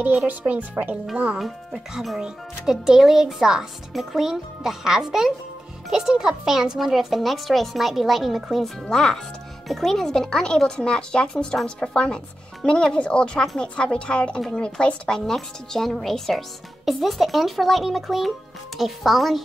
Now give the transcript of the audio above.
Radiator Springs for a long recovery. The Daily Exhaust. McQueen, the has-been? Piston Cup fans wonder if the next race might be Lightning McQueen's last. McQueen has been unable to match Jackson Storm's performance. Many of his old trackmates have retired and been replaced by next-gen racers. Is this the end for Lightning McQueen? A fallen